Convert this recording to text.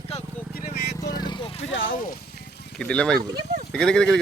കിടിലം വൈബ്. നിക്ക് നിക്ക് നിക്ക്.